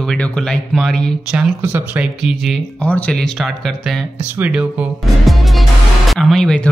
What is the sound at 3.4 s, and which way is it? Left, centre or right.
Speech, centre.